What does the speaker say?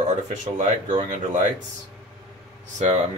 Artificial light, growing under lights. So I'm